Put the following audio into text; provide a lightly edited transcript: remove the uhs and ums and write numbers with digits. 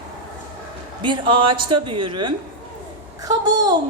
Bir ağaçta büyürüm. Kabuğum.